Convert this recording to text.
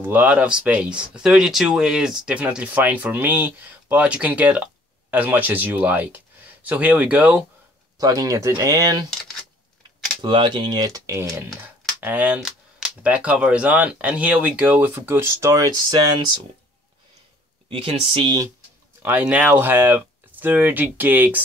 Lot of space. 32 is definitely fine for me, but you can get as much as you like. So here we go, plugging it in, and the back cover is on, and here we go. If we go to StorageSense, you can see I now have 30 gigs.